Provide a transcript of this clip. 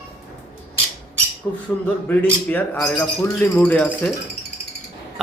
খুব সুন্দর breeding pair, আর এরা ফুললি মুডে আছে।